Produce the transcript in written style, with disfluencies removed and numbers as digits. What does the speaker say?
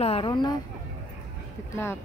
Klaro na. Klaro.